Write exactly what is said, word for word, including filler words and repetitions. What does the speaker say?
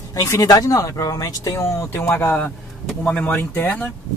A infinidade não, né? Provavelmente tem um, tem um H, uma memória interna.